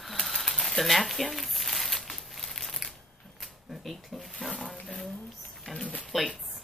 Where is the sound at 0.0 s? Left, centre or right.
Centre.